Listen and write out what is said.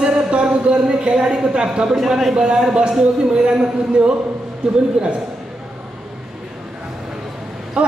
तर्क गर्ने खेलाडीको थपडी मात्रै बजाएर बस्ने हो कि मैदानमा कुद्ने हो, त्यो पनि कुरा छ। अब।